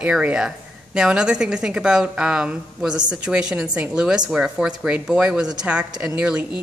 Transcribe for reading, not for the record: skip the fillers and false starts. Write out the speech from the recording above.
Area. Now, another thing to think about was a situation in St. Louis where a fourth grade boy was attacked and nearly